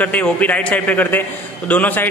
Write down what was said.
करते हैं, OP right side पे करते हैं, तो दोनों साइड।